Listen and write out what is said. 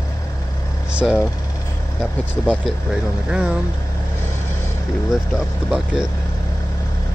So that puts the bucket right on the ground. You lift up the bucket.